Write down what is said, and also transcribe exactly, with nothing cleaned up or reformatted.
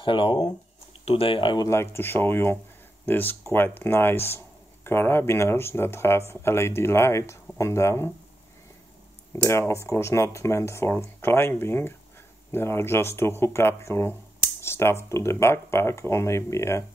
Hello, today I would like to show you this quite nice carabiners that have L E D light on them. They are of course not meant for climbing, they are just to hook up your stuff to the backpack or maybe a